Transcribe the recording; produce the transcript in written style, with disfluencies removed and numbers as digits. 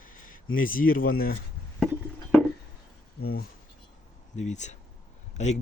Не зірване. О, дивіться. А як